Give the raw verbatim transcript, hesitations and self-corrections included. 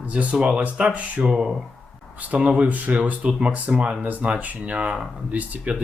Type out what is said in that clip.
З'ясувалось так, що, встановивши ось тут максимальне значення двісті п'ятдесят.